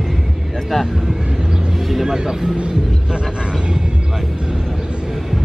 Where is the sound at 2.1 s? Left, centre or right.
Centre.